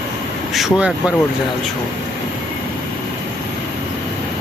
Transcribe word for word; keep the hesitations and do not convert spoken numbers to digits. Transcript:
Show একবার original show.